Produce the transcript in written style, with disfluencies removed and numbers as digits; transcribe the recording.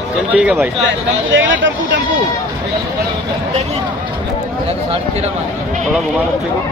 चल ठीक है भाई। टेम्पू देखना, टेम्पू टेम्पू। थोड़ा घुमा बच्चे को।